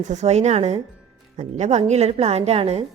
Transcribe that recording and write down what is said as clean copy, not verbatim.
Princess വൈനാണ്. നല്ല ഭംഗിയുള്ളൊരു plant ആണ്.